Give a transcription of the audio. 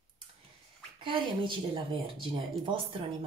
Cari amici della Vergine, il vostro animale.